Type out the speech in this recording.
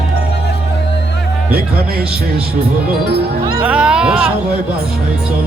এখানেই শেষ হলো, ও সবাই বাসায় চলো।